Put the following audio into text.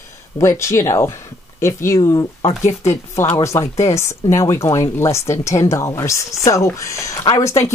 Which, you know, if you are gifted flowers like this, now we're going less than $10. So, Iris, thank you.